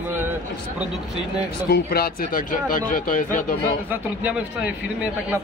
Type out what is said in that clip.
produkcyjnych. Współpracy, także to jest wiadomo. Zatrudniamy w całej firmie tak.